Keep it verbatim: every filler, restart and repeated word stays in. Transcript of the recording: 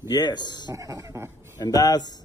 Yes. And that's